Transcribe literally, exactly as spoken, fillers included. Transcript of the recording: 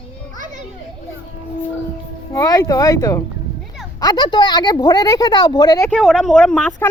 ওই তো, ওই তো। আচ্ছা, তো আগে ভরে রেখে দাও, ভরে রেখে ওরা ওরা মাঝখানে।